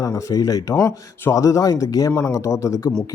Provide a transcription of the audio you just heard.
நாங்கள் ஃபெயில் ஆகிட்டோம். ஸோ அதுதான் இந்த கேமை நாங்கள் தோத்ததுக்கு முக்கிய.